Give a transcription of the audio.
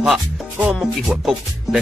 Họ ko mong ki huat puk.